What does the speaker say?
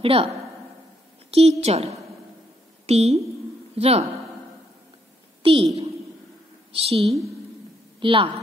ड़, कीचड़। ती र, तीर। शी ला।